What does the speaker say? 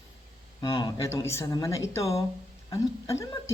Oh, etong isa naman na ito. Ano naman?